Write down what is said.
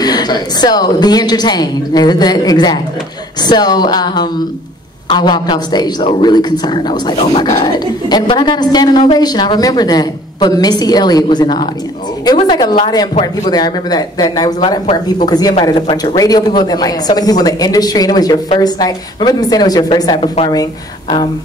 So be entertained. Exactly. So I walked off stage though, really concerned. I was like, oh my God. But I got a standing ovation. I remember that. But Missy Elliott was in the audience. Oh. It was like a lot of important people there. I remember that night was a lot of important people because he invited a bunch of radio people and then like so many people in the industry, and it was your first night. I remember them saying it was your first night performing.